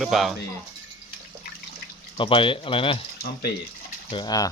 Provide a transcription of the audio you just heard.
รือเปล่า ต่อไปอะไรนะ หอมเปรย์ เอออ่ะ